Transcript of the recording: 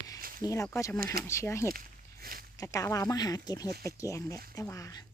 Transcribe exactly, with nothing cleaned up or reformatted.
นี้เราก็จะมาหาเชื้อเห็ด กะกะว่ามาหาเก็บเห็ดไปแกงแหละแต่ว่า